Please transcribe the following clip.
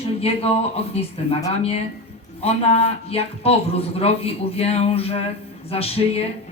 Jego ogniste ma ramię, ona jak powróz wrogi uwiąże za szyję.